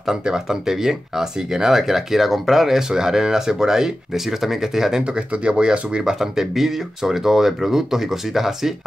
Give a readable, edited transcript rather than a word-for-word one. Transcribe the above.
Bastante, bastante bien. Así que nada, que las quiera comprar, eso, dejaré el enlace por ahí. Deciros también que estéis atentos, que estos días voy a subir bastantes vídeos, sobre todo de productos y cositas así.